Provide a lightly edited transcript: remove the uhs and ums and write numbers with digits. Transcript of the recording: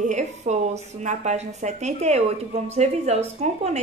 Reforço, na página 78, vamos revisar os componentes.